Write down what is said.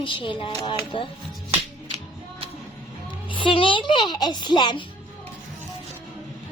Şeyler vardı. Sinirli Eslem.